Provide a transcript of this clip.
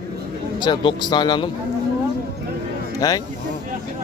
Necha 9 dan aylandim. Hey?